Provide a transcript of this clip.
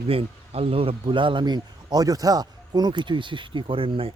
বুঝবেন আল্লাহ রাব্বুল আলামিন অযথা কোনো কিছুই সৃষ্টি করেন নাই।